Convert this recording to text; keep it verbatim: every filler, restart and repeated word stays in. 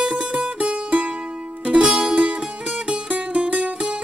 (no speech)